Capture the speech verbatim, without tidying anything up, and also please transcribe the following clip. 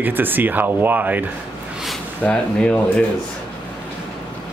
You get to see how wide that nail is.